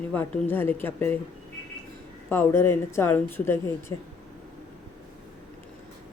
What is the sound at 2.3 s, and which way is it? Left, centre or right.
Speech, centre.